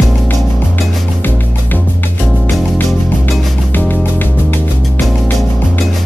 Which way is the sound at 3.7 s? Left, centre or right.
Left.